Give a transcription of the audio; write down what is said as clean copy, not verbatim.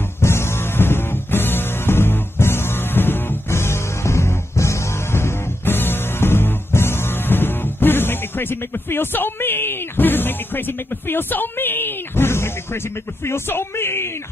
You just make me crazy, make me feel so mean. You just make me crazy, make me feel so mean. You just make me crazy, make me feel so mean.